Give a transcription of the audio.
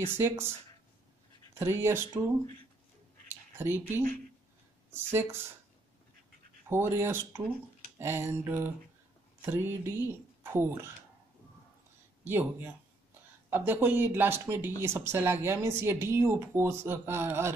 6 3s2 3p6 4s2 and 3d4, ये हो गया। अब देखो ये लास्ट में डी ये सबसे आ गया, मीन्स ये डी उपकोष।